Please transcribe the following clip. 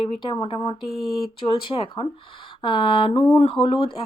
গ্রেভিটা মোটামুটি চলছে এখন। নুন হলুদ।